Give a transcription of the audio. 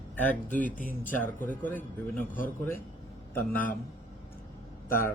1, 2, 3, 4 করে করে বিভিন্ন ঘর করে তার নাম, তার।